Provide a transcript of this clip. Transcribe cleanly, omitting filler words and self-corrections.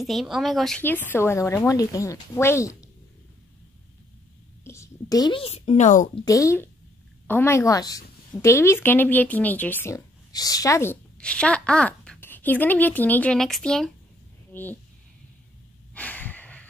Dave, oh my gosh, he is so adorable. Look at him. Wait. Davey's, no, Dave, oh my gosh. Davey's gonna be a teenager soon. Shut it. Shut up. He's gonna be a teenager next year.